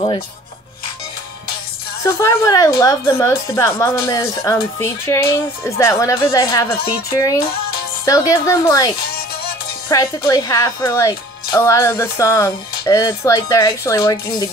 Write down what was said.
Voice. So far, what I love the most about Mamamoo's featurings is that whenever they have a featuring, they'll give them like practically half or like a lot of the song, and it's like they're actually working together.